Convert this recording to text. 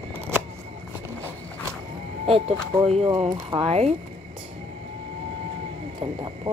Ito po yung heart. Ganda po.